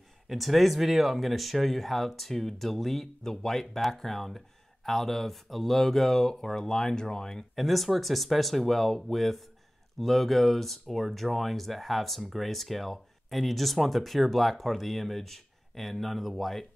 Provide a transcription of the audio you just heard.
In today's video, I'm going to show you how to delete the white background out of a logo or a line drawing. And this works especially well with logos or drawings that have some grayscale, and you just want the pure black part of the image and none of the white.